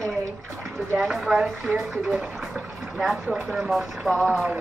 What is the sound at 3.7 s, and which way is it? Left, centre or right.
Speech, centre.